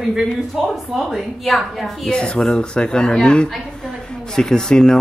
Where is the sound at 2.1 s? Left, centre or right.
Centre.